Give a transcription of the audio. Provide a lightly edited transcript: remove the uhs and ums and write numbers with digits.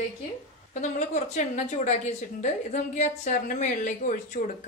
ഇപ്പൊ നമ്മൾ കുറച്ച് എണ്ണ ചൂടാക്കി വെച്ചിട്ടുണ്ട്. ഇത് നമുക്ക് ഈ അച്ചാറിന്റെ മേളിലേക്ക് ഒഴിച്ചു കൊടുക്കാം.